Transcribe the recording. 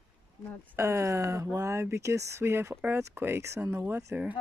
Why? Because we have earthquakes on the water.